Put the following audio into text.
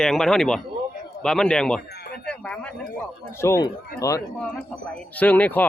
ดงบ้านเฮานี่บ่ บามันแดงบ่ เพิ่นเสื่องบามันมันออก ส่งอ๋อ พอมันเข้าไป ซึ่งในคอก